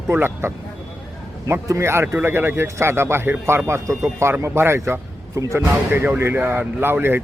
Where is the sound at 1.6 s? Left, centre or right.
Right.